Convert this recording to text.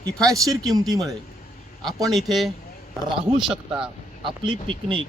किफायतशीर किमतीमध्ये आपण इथे राहू शकता. आपली पिकनिक.